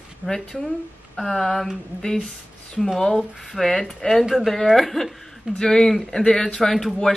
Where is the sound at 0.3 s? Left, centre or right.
Centre.